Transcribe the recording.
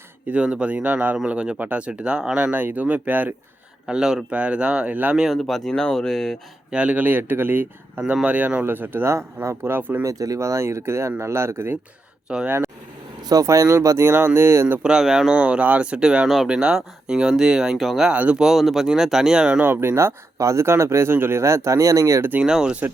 இது வந்து பார்த்திங்கன்னா நார்மல் கொஞ்சம் பட்டா செட்டு தான். ஆனால் என்ன, இதுவுமே பேர் நல்ல ஒரு பேர் தான். எல்லாமே வந்து பார்த்திங்கன்னா ஒரு 7 களி 8 களி அந்த மாதிரியான உள்ள செட்டு தான். ஆனால் புறா ஃபுல்லுமே தெளிவாக தான் இருக்குது அண்ட் நல்லா இருக்குது. ஸோ வேணும். ஸோ ஃபைனல் பார்த்தீங்கன்னா வந்து இந்த புறா வேணும், ஒரு 6 செட்டு வேணும் அப்படின்னா நீங்கள் வந்து வாங்கிக்கோங்க. அது போக வந்து பார்த்தீங்கன்னா தனியாக வேணும் அப்படின்னா அதுக்கான ப்ரைஸும் சொல்லிடுறேன். தனியாக நீங்கள் எடுத்தீங்கன்னா ஒரு செட்.